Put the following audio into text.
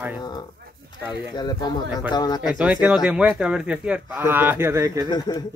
Está bien. Ya le vamos a cantar una Entonces que nos demuestre a ver si es cierto. Ah, ya sé que sí.